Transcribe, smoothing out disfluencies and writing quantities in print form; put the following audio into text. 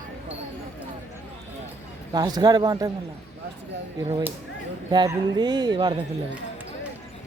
Last కాడ బాగుంటుంది మళ్ళీ. 20 ప్యాపిల్ది, వరద పిల్లది.